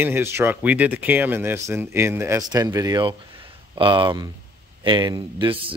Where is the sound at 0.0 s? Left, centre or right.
Centre.